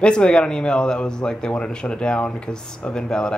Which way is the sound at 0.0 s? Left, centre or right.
Centre.